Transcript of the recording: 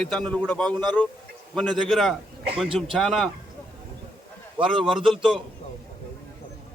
రైతన్నులు కూడా బాగున్నారు. కొన్ని దగ్గర కొంచెం చాలా వరదలతో.